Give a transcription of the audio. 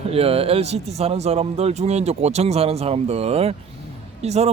예, LCT 사는 사람들 중에 이제 고층 사는 사람들, 이 사람.